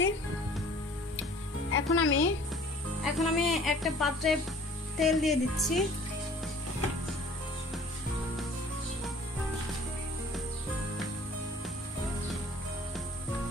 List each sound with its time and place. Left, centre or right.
1.7 s speech: left
3.0 s speech: centre